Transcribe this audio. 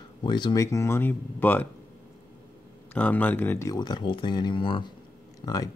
Ways of making money, but I'm not going to deal with that whole thing anymore. I